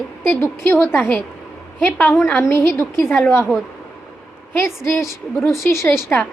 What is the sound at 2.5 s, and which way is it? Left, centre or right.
Speech, left.